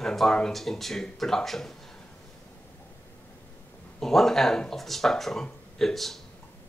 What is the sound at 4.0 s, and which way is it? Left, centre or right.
Speech, centre.